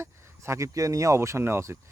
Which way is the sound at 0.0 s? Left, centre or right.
Right.